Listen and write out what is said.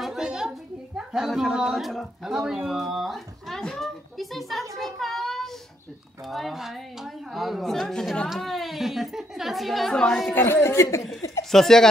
Hello, چلو، چلو، چلو۔ How are you? You say Sat Sri Akal. Hi, hi. So shy. Sat Sri Akal. ست شری اکال۔